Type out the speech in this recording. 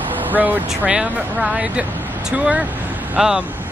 Road tram ride tour.